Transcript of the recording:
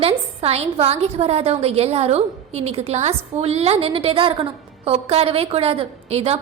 Students sign வாங்கிட்டு வராதவங்க எல்லாரும் இன்னைக்கு கிளாஸ் ஃபுல்லாக நின்றுட்டே தான் இருக்கணும், உட்காரவே கூடாது. இதான்.